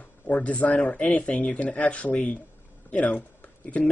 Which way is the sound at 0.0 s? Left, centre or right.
Left.